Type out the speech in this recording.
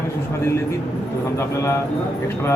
सूचना दिली की जर समजा आपल्याला एक्स्ट्रा.